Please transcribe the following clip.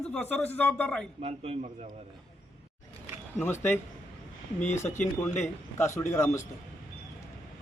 सर्वस्वी जबाबदार राहील. बांधकाम विभाग जबाबदार आहे. नमस्ते, मी सचिन कोंडे, कासुर्डी ग्रामस्थ.